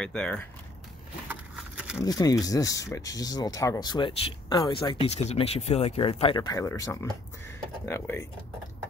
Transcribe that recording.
Right there. I'm just going to use this switch, just a little toggle switch. I always like these because it makes you feel like you're a fighter pilot or something. That way.